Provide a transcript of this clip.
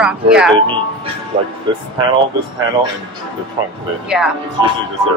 Where they meet, like this panel, this panel, and the trunk. Yeah. It's usually this area.